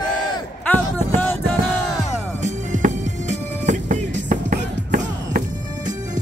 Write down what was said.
앞으로 던져라!